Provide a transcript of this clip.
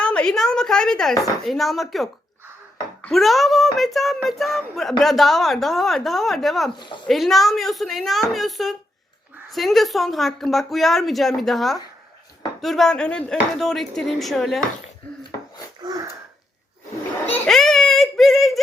Alma, elini alma, kaybedersin. Elini almak yok. Bravo Metan, Metan. Daha var, daha var, daha var. Devam. Elini almıyorsun, elini almıyorsun. Senin de son hakkın. Bak, uyarmayacağım bir daha. Dur, ben öne doğru ittireyim şöyle. Evet, birinci.